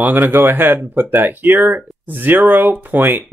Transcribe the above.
I'm going to go ahead and put that here, 0.9.